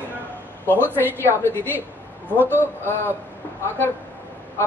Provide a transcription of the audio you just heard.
बहुत सही किया आपने दीदी, वो तो आखिर।